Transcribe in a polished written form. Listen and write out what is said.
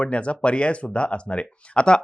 निवडण्याचा पर्याय सुद्धा असणार आहे. आता.